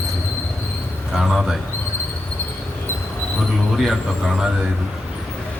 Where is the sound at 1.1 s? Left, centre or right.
Centre.